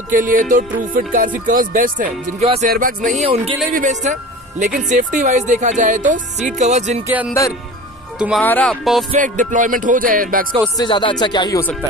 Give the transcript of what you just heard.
के लिए तो Trufit car seat covers best है, जिनके पास एयरबैग्स नहीं है उनके लिए भी बेस्ट है, लेकिन सेफ्टी वाइज देखा जाए तो सीट कवर्स जिनके अंदर तुम्हारा परफेक्ट डिप्लॉयमेंट हो जाए एयरबैग्स का, उससे ज्यादा अच्छा क्या ही हो सकता है।